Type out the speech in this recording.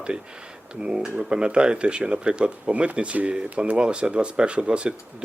Тому ви пам'ятаєте, що, наприклад, по митниці планувалося 21-22.